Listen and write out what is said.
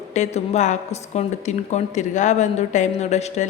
ಹೊಟ್ಟೆ ತುಂಬ ಹಾಕಿಸ್ಕೊಂಡು ತಿನ್ಕೊಂಡು ತಿರ್ಗಾ ಬಂದು ಟೈಮ್ ನೋಡೋಷ್ಟರಲ್ಲಿ.